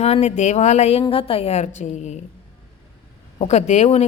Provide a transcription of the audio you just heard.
దేవాలయంగా తయారు చేయి. ఒక దేవుని.